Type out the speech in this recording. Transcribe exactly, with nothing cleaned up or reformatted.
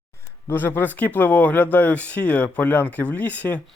Дуже прискіпливо оглядаю всі полянки в лісі.